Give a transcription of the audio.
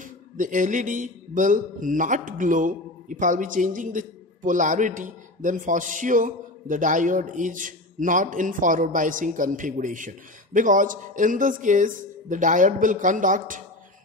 The LED will not glow. If I'll be changing the polarity, then for sure the diode is not in forward biasing configuration, because in this case the diode will conduct.